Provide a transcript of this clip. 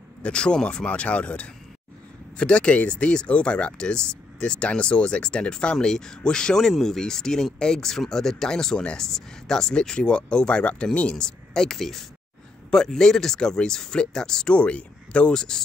The trauma from our childhood. For decades, these oviraptors, this dinosaur's extended family, were shown in movies stealing eggs from other dinosaur nests. That's literally what oviraptor means, egg thief. But later discoveries flipped that story. Those